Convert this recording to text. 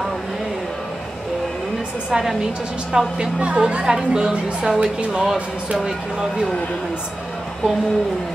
Né? Não necessariamente a gente está o tempo todo carimbando, isso é o Waking Love, isso é o Waking Love Yoga, mas como